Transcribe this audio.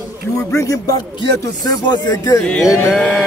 You will bring him back here to save us again. Amen.